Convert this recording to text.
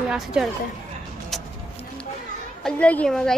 यहाँ से चढ़ते हैं, अलग ही मज़ा।